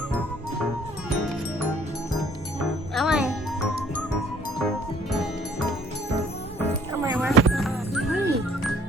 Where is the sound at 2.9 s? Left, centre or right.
Centre.